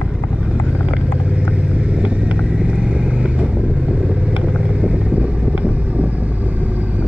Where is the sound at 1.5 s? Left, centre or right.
Right.